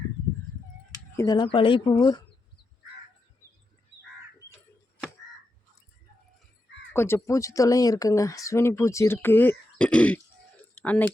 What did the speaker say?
இதெல்லாம் பழைய பூ. கொஞ்சம் பூச்சி தொல்லையும் இருக்குங்க. அஸ்வினி பூச்சி இருக்குது. அன்னைக்கு.